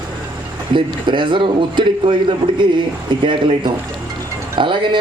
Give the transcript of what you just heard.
అంటే ప్రెషర్ ఒత్తిడి ఎక్కువ అయ్యేటప్పటికి ఈ కేకలేయటం. అలాగే.